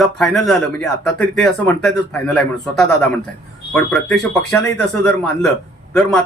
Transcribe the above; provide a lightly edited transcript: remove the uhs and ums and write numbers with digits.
Final झालं, म्हणजे आता तरी ते असं म्हणतायतच फायनल आहे म्हणून स्वतः दादा म्हणतायत, पण प्रत्यक्ष पक्षानेही तसं जर मानलं तर मात्र.